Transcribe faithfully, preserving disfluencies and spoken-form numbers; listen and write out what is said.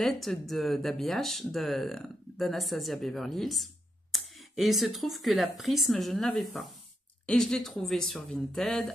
D'A B H, d'Anastasia Beverly Hills. Et il se trouve que la Prisme, je ne l'avais pas. Et je l'ai trouvée sur Vinted.